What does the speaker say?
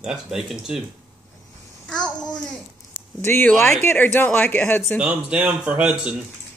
That's bacon too. I don't want it. Do you like it or don't like it, Hudson? Thumbs down for Hudson.